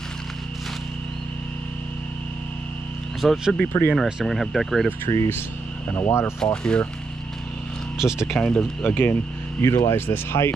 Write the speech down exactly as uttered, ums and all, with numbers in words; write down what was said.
So it should be pretty interesting. We're gonna have decorative trees and a waterfall here, just to kind of, again, utilize this height.